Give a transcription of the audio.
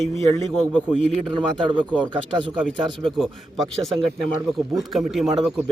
ಈ ಹಳ್ಳಿಗೆ ಹೋಗಬೇಕು, ಈ ಲೀಡ್ರನ್ನ ಮಾತಾಡಬೇಕು, ಅವ್ರ ಕಷ್ಟ ಸುಖ ವಿಚಾರಿಸಬೇಕು, ಪಕ್ಷ ಸಂಘಟನೆ ಮಾಡಬೇಕು, ಬೂತ್ ಕಮಿಟಿ ಮಾಡಬೇಕು.